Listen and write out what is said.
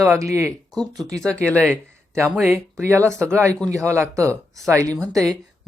वागलीये, खूप चुकीचं केलंय, त्यामुळे प्रियाला सगळं ऐकून घ्यावं लागतं. सायली म्हणते.